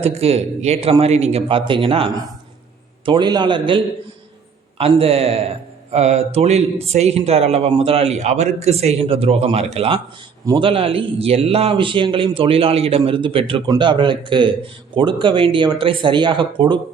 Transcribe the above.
அதுக்கு ஏற்ற மாதிரி நீங்கள் பார்த்தீங்கன்னா, தொழிலாளர்கள் அந்த தொழில் செய்கின்றார் அல்லவா முதலாளி, அவருக்கு செய்கின்ற துரோகமாக இருக்கலாம். முதலாளி எல்லா விஷயங்களையும் தொழிலாளியிடமிருந்து பெற்றுக்கொண்டு அவர்களுக்கு கொடுக்க வேண்டியவற்றை சரியாக.